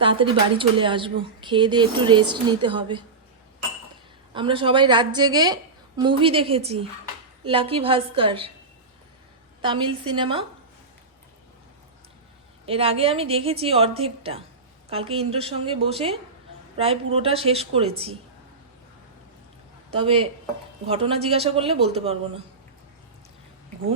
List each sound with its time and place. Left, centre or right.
0.0 s speech: centre
4.4 s speech: centre
9.6 s speech: centre
12.6 s speech: centre
20.0 s speech: centre